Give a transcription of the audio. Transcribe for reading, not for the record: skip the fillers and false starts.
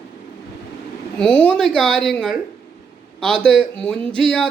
മൂന്ന് കാര്യങ്ങൾ അത് മുഞ്ചിയ.